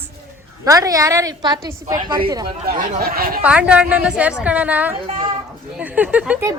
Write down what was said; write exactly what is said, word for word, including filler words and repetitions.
ನೋಡ್ರಿ, ಯಾರ್ಯಾರು ಪಾರ್ಟಿಸಿಪೇಟ್ ಮಾಡ್ತೀರಾ? ಪಾಂಡು ಅಣ್ಣನ ಸೇರ್ಸ್ಕೊಳ್ಳೋಣ.